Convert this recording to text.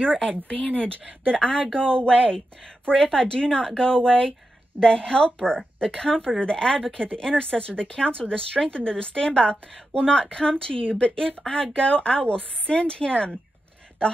Your advantage that I go away. For if I do not go away, the helper, the comforter, the advocate, the intercessor, the counselor, the strengthener, the standby will not come to you. But if I go, I will send him. The